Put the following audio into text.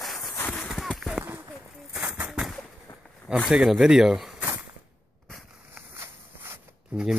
Can you stop taking pictures of me? I'm taking a video. Can you give me